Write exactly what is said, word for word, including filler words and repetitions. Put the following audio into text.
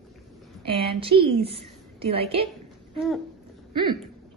And cheese. Do you like it? Mm. Mm.